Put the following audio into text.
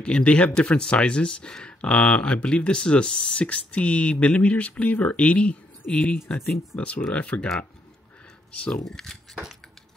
And they have different sizes. I believe this is a 60 millimeters, I believe, or 80, I think that's what I forgot. So.